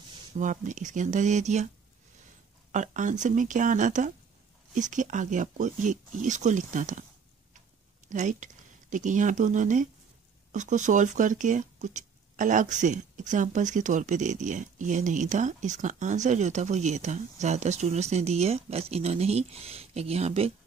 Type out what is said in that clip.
वो आपने इसके अंदर दे दिया और आंसर में क्या आना था, इसके आगे आपको ये इसको लिखना था, राइट। लेकिन यहाँ पे उन्होंने उसको सॉल्व करके कुछ अलग से एग्जाम्पल्स के तौर पे दे दिया है, ये नहीं था। इसका आंसर जो था वो ये था। ज़्यादातर स्टूडेंट्स ने दी है, बस इन्होंने ही एक यहाँ पे।